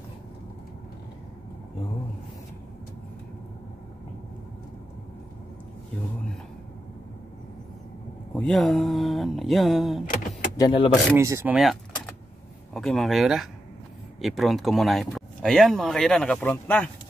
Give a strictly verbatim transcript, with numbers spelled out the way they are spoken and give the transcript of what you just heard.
Yun. Yun. O yan, ayan. Diyan lalabas si Missus mamaya. Okay mga kayuda. I-front ko muna. I-front. Ayan mga kayuda, naka-front na.